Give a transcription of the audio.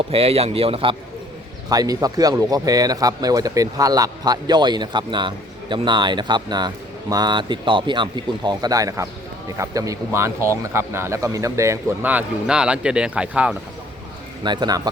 แพอย่างเดียวนะครับ ใครมีพระเครื่องหลวงพ่อแพนะครับ ไม่ว่าจะเป็นพระหลักพระย่อยนะครับนะจำหน่ายนะครับนะมาติดต่อพี่อ่ำพี่กุลทองก็ได้นะครับนี่ครับจะมีกุมารทองนะครับนะแล้วก็มีน้ำแดงส่วนมากอยู่หน้าร้านเจแดงขายข้าวนะครับ ในสนามพระ